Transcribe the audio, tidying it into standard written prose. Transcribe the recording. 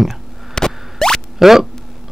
Oh.